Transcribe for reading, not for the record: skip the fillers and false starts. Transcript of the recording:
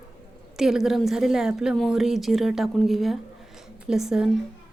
तेल गरम झालेलं आहे आपलं. मोहरी, जिरं टाकून घेऊया, लसण.